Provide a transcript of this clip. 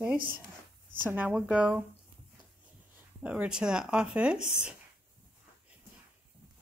Space. So now we'll go over to that office.